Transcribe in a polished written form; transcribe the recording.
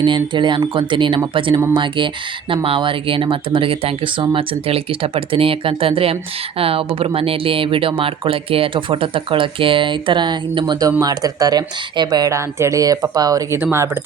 ಅಂತೇಳಿ ಅನ್ಕೊತೀನಿ. ನಮ್ಮ ಅಪ್ಪಾಜಿ, ನಮ್ಮಮ್ಮಗೆ, ನಮ್ಮ ಮಾವರಿಗೆ, ನಮ್ಮ ಅತ್ತಮ್ಮರಿಗೆ thank you so much ಅಂತ ಹೇಳಕ್ಕೆ ಇಷ್ಟಪಡ್ತೀನಿ. ಯಾಕಂತಂದರೆ ಒಬ್ಬೊಬ್ಬರು ಮನೆಯಲ್ಲಿ ವಿಡಿಯೋ ಮಾಡ್ಕೊಳ್ಳೋಕ್ಕೆ ಅಥವಾ ಫೋಟೋ ತಕ್ಕೊಳ್ಳೋಕ್ಕೆ ಈ ಥರ ಹಿಂದೆ ಮುಂದೆ ಮಾಡ್ತಿರ್ತಾರೆ. ಏ ಬೇಡ ಅಂತೇಳಿ ಪಾಪ ಅವ್ರಿಗೆ ಇದು ಮಾಡಿಬಿಡ್ತಾರೆ.